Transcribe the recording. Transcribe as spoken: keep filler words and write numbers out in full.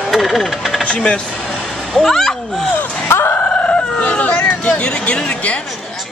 Oh, oh, she missed. Oh. Get, get it, get it again.